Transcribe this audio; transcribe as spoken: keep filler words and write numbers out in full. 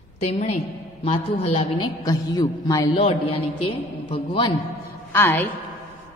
તેમણે માથું હલાવીને કહ્યું, my lord, યાની કે ભગવાન, આઈ.